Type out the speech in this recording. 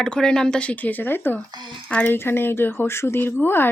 আট ঘরের নামটা শিখিয়েছে, তাই তো? আর এইখানে এই যে হস্যু দীর্ঘ আর।